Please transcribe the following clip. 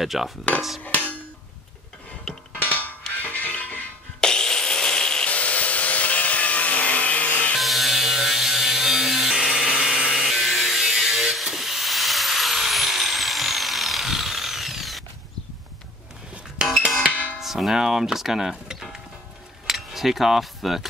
Edge off of this. So now I'm just gonna take off the